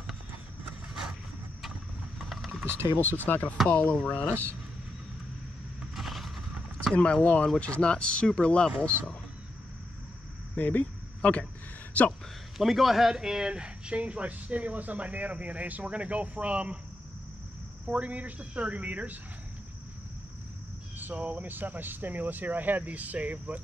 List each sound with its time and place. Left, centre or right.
2.2 s mechanisms: centre
3.0 s speech: left
3.6 s speech: left
4.1 s speech: left
5.9 s vehicle: centre
7.0 s speech: left
10.5 s speech: left
12.5 s a man's voice: centre; by 16.7 s right
17.8 s speech: right
21.0 s speech: right